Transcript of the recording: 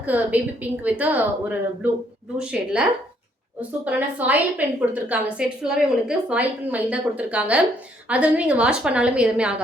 Baby pink with ஒரு blue ஷேடில் ஒரு சூப்பரான ஃபாயில் பிரிண்ட் கொடுத்துருக்காங்க. செட் ஃபுல்லாகவே உங்களுக்கு ஃபாயில் பிரிண்ட் மாதிரி தான் கொடுத்துருக்காங்க. அது வந்து நீங்கள் வாஷ் பண்ணாலுமே எதுவுமே ஆகாது.